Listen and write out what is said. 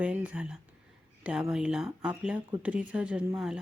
बैल झाला. त्या बाईला आपल्या कुत्रीचा जन्म आला.